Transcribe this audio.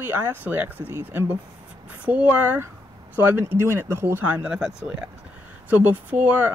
I have celiac disease, and before, so I've been doing it the whole time that I've had celiac. So before